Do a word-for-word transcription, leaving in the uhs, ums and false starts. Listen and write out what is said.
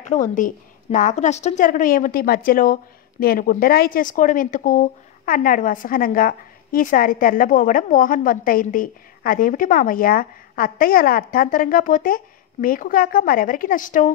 ఉంది. నాకు నష్టం జరగడం ఏమిటి మధ్యలో? నేను గుండెరాయి చేసుకోవడం ఎందుకు అన్నాడు అసహనంగా. ఈసారి తెల్లబోవడం మోహన్ వంతైంది. అదేమిటి మామయ్య, అత్తయ్య అలా అర్థాంతరంగా పోతే మీకుగాక మరెవరికి నష్టం?